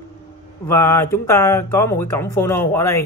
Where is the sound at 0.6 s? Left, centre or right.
Centre.